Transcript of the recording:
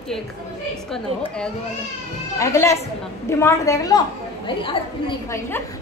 Cake उसका ना हो एग वाला, एगलेस। डिमांड देख लो भाई, आज नहीं खाएंगे।